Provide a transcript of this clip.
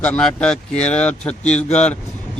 Karnataka, Kerala, Chhattisgarh.